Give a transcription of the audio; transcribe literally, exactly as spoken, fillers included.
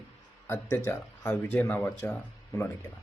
अत्याचार हा विजय नावाच्या मुलाने केला.